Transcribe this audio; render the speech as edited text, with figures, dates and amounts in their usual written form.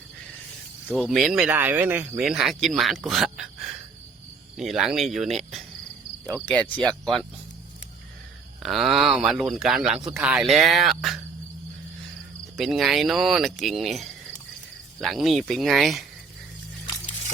สู้เหม็นไม่ได้เว้ยเนี่ยเหม็นหากินหมานกว่า นี่หลังนี่อยู่นี่ เดี๋ยวแกะเชือกก่อน อ้าวมาลุ้นกันหลังสุดท้ายแล้ว จะเป็นไงเนาะนะกิ่งนี่ หลังนี่เป็นไง